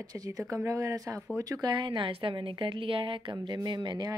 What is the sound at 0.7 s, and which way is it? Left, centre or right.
Speech, right.